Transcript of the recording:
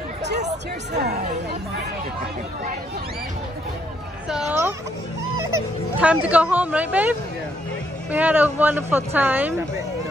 Just your size. So, time to go home, right, babe? Yeah. We had a wonderful time.